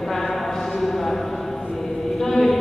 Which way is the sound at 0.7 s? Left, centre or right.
Centre.